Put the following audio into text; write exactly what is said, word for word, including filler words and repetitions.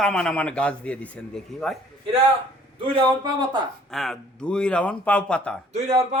আমান আমান গাছ দিয়ে দিছেন দেখি ভাই। এটা দুই রাউন্ড পা পাতা। হ্যাঁ, দুই রাউন্ড পাও পাতা। দুই রাউন্ড।